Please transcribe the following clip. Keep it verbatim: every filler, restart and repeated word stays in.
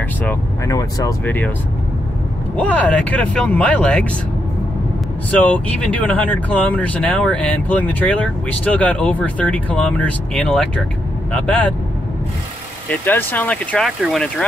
So I know it sells videos. What? I could have filmed my legs. So even doing a hundred kilometers an hour and pulling the trailer, we still got over thirty kilometers in electric. Not bad. It does sound like a tractor when it's running.